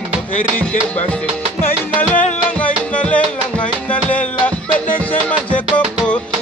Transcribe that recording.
Erike Base. Ngai nalela, ngai nalela, ngai nalela PDG Majekoko.